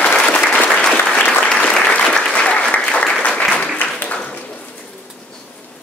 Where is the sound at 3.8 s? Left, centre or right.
Left.